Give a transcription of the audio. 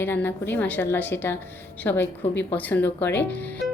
রান্না করি, মাশাআল্লাহ সেটা সবাই খুবই পছন্দ করে।